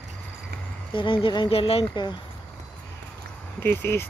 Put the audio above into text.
Jalan-jalan-jalan ke. This is